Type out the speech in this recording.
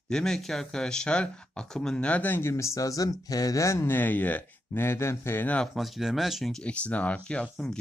Demek ki arkadaşlar akımın nereden girmesi lazım? P'den N'ye. N'den P'ye ne yapmaz, gidemez. Çünkü eksiden artıya akım.